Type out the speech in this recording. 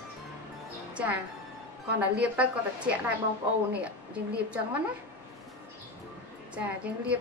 ចា គាត់តែលាបទៅក៏ត្រជាក់ដែរបងប្អូន។ នេះយើងលាបចឹងមកណា ចា យើងលាប។